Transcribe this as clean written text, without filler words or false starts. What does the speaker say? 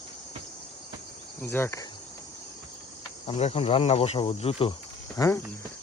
যাক, আমরা এখন রান্না বসাবো দ্রুত। হ্যাঁ।